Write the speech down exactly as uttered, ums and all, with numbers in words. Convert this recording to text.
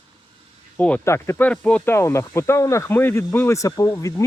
О, так, тепер по таунах. По таунах ми відбилися по від.